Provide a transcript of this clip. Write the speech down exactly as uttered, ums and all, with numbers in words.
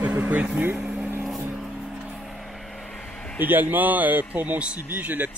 Ça peut pas être mieux. Également, euh, pour mon C B, j'ai la petite